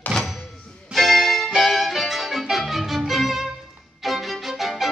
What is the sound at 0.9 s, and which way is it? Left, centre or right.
Music, centre.